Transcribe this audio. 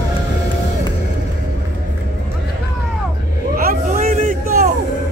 I'm bleeding though!